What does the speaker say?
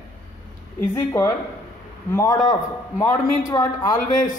Is equal mod of, mod means what? Always.